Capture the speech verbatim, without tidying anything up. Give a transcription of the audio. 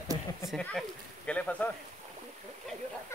Sí. ¿Qué le pasó?